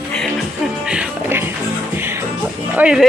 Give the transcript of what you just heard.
Oi re.